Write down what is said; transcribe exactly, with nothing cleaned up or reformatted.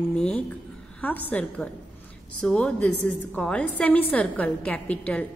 Make half circle. So this is called semicircle. Capital.